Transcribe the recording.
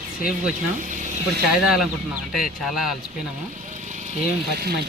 సేఫ్గా వచ్చినాం. ఇప్పుడు చాయ్ తాగాలనుకుంటున్నాం. అంటే చాలా అలసిపోయినాము. ఏం పచ్చి మంచి.